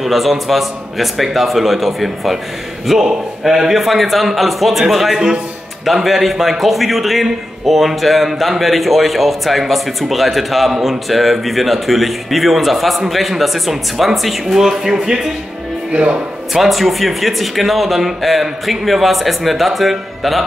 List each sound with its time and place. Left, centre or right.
0.0 s speech: centre
15.9 s speech: right
16.5 s speech: centre